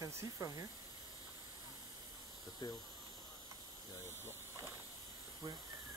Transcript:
Can see from here. The tail. Yeah, block. Where?